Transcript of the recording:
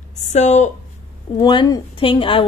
So one thing I